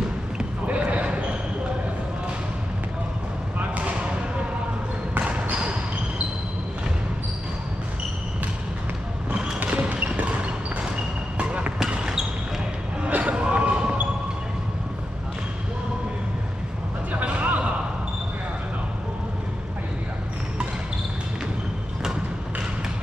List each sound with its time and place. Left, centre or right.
0.7 s basketball bounce: right
3.5 s basketball bounce: right
9.6 s a sound: right
11.3 s basketball bounce: right
11.8 s basketball bounce: centre
13.0 s basketball bounce: right
17.2 s a sound: right